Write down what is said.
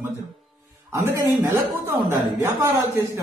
మధ్యలో. అందుకని మెలకువతో ఉండాలి వ్యాపారాలు చేసేటప్పుడు.